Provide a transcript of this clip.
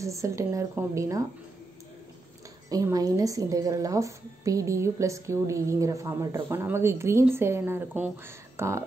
Result என்ன இருக்கும் அப்படின்னா minus integral of pdu plus கியூடிவிங்கிற format இருக்கும். நமக்கு க்ரீன்ஸ் என்ன இருக்கும்?